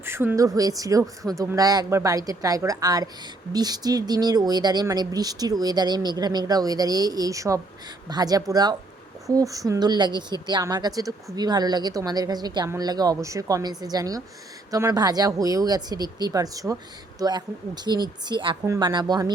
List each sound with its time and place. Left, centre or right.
0.0 s speech: centre